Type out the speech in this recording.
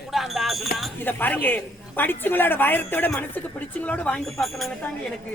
கூட அந்த ஆசை தான். இத பாருங்க, படிச்சவங்களோட வயரத்தை விட மனசுக்கு பிடிச்சவங்களோட வாழ்ந்து பார்க்கணும்னு தாங்க எனக்கு.